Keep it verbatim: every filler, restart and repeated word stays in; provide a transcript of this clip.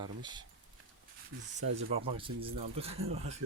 Varmış. Biz sadece bakmak için izin aldık.